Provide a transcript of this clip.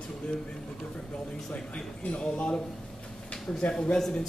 To live in the different buildings, like, a lot of, for example, residents.